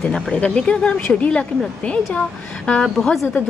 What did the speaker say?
देना पड़ेगा। लेकिन अगर हम शेडी इलाके में रखते हैं जहाँ बहुत ज़्यादा।